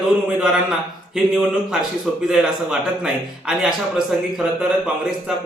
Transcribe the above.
दोन उमेदवारांना ही निवडणूक फारशी सोपी जाईल असं वाटत नाही आणि अशा प्रसंगी खरं तर काँग्रेसचा.